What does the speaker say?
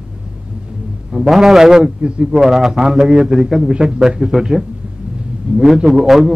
बहरहाल अगर किसी को आसान लगे ये तरीका तो बेशक बैठ के सोचे, मुझे तो और भी।